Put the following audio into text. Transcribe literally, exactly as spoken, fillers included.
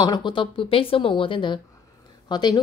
nó cũng tao bé số một tên được họ tên.